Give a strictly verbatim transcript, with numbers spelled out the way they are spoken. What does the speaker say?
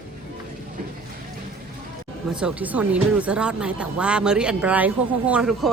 มาจบที่โซนนี้ไม่รู้จะรอดไหมแต่ว่า Merry and Bright โฮโฮโฮนะทุกคน